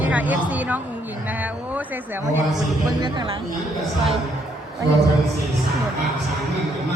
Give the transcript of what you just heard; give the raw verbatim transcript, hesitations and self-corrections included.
นี่ค่ะ FC น้องอุ๋งอิ๋งนะคะ โอ้ใส่เสือมาเห็นบุญเบิ้งเรื่องข้างหลังไป ไปเห็น